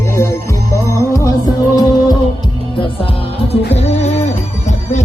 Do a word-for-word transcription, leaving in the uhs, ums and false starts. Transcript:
เอ่ยกินบ่ เศร้า ก็สาธุแม่ ขันแม่